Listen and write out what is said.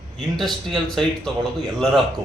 Industrial site ತಗೊಳ್ಳೋದು ಎಲ್ಲರ ಹಕ್ಕು.